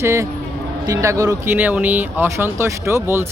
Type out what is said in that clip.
তিনটা গরু কিনে উনি অসন্তুষ্ট বলছে।